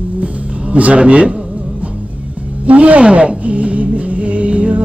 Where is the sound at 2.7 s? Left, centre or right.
Right.